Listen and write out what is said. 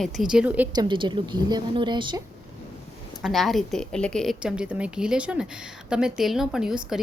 થીજેલું 1 ચમચી જેટલું ઘી લેવાનું રહેશે. અને આ રીતે, એટલે કે 1 ચમચી તમે ઘી લેશો ને, તમે તેલનો પણ યુઝ કરી.